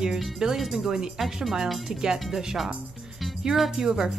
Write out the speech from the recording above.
Years, Billy has been going the extra mile to get the shot. Here are a few of our